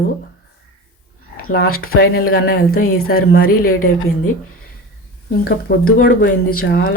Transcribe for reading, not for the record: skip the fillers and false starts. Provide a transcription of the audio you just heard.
Last ఫైనల్గానే వెళ్తాం. ఈసారి మరీ లేట్ అయిపోయింది. ఇంకా పొద్దు కూడా పోయింది చాలా.